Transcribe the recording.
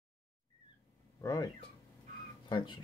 Right, thanks for